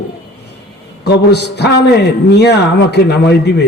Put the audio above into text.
কবরস্থানে নিয়ে আমাকে নামাই দিবে।